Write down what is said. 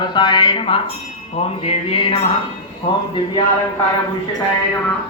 సాయ నమః. ఓం దేవ్యై నమః. ఓం దివ్యాలంకారభూషితాయ నమః.